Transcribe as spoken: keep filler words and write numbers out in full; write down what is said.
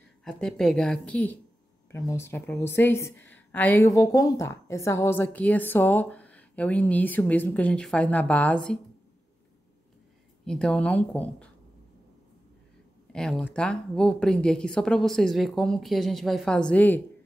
Até pegar aqui, pra mostrar pra vocês. Aí eu vou contar. Essa rosa aqui é só, é o início mesmo que a gente faz na base. Então, eu não conto ela, tá? Vou prender aqui só pra vocês verem como que a gente vai fazer.